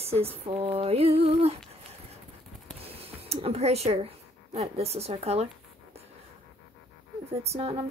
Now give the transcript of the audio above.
This is for you. I'm pretty sure that this is her color. If it's not, I'm